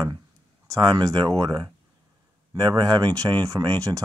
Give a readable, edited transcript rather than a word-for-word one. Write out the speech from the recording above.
Time is their order. Never having changed from ancient